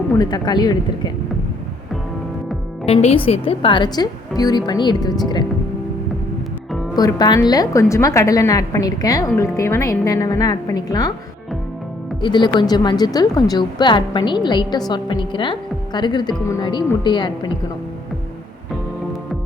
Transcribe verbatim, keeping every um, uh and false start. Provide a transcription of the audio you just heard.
மூணு தக்காளியும் எடுத்திருக்கேன். ரெண்டையும் சேர்த்து இப்போ அரைச்சி பியூரி பண்ணி எடுத்து வச்சுக்கிறேன். இப்போ ஒரு பேனில் கொஞ்சமாக கடலெண்ணெய் ஆட் பண்ணியிருக்கேன். உங்களுக்கு தேவையான எந்த எண்ணெய் வேணால் ஆட் பண்ணிக்கலாம். இதில் கொஞ்சம் மஞ்சத்தூள், கொஞ்சம் உப்பு ஆட் பண்ணி லைட்டாக சாட் பண்ணிக்கிறேன். கருகிறதுக்கு முன்னாடி முட்டையை ஆட் பண்ணிக்கணும்.